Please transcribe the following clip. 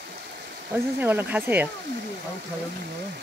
원 선생 얼른 가세요. 아니, 다 여기요.